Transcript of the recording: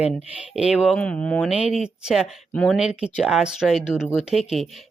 এবং মনের ইচ্ছা, মনের কিছু আশ্রয় দুর্গ থেকে।